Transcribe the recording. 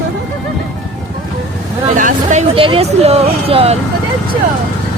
রাস্তায় উঠে গেছিল জল।